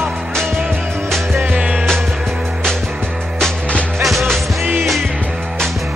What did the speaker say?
And the sleeve.